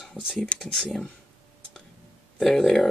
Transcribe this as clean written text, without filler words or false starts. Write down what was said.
Let's see if you can see them. There they are.